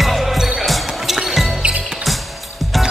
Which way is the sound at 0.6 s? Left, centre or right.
Centre.